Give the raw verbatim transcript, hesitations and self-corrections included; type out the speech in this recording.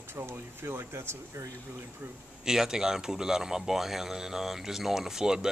Trouble. You feel like that's an area you've really improved? Yeah, I think I improved a lot on my ball handling and um, just knowing the floor better.